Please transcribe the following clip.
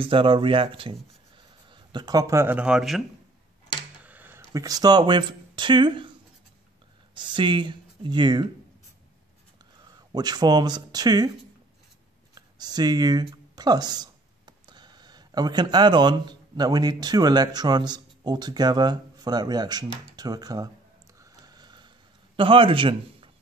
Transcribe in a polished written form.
That are reacting, the copper and hydrogen. We can start with 2Cu, which forms 2Cu plus. And we can add on that we need 2 electrons altogether for that reaction to occur. The hydrogen.